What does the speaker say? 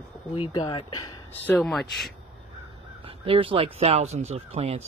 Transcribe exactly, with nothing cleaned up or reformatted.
We've got so much. There's like thousands of plants.